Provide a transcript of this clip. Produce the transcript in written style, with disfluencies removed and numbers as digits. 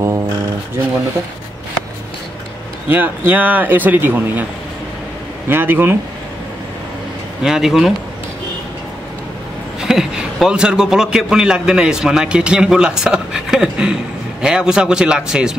जुम गर्नु त। यहाँ यसरी देखाउनु, यहाँ देखाउनु, यहाँ देखाउनु। पल्सरको प्लक्के पनि लाग्दैन यसमा, न केटिएमको लाग्छ, हायाबुसाको चाहिँ लाग्छ यसमा।